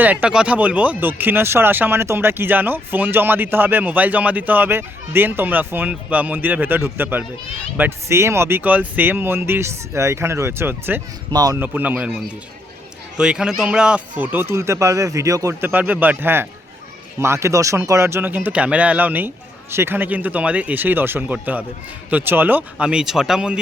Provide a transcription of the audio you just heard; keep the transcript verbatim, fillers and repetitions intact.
একটা কথা বলবো, দক্ষিণেশ্বর আসা মানে তোমরা কি জানো, ফোন জমা দিতে হবে, মোবাইল জমা দিতে হবে, দেন তোমরা ফোন বা মন্দিরের ভেতর ঢুকতে পারবে। বাট সেম অবিকল সেম মন্দির এখানে রয়েছে হচ্ছে মা অন্নপূর্ণা মায়ের মন্দির। তো এখানে তোমরা ফটো তুলতে পারবে, ভিডিও করতে পারবে, বাট হ্যাঁ, মাকে দর্শন করার জন্য কিন্তু ক্যামেরা অ্যালাউ নেই, সেখানে কিন্তু তোমাদের এসেই দর্শন করতে হবে। তো চলো আমি এই ছটা মন্দির।